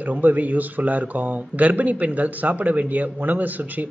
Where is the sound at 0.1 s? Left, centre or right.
Right.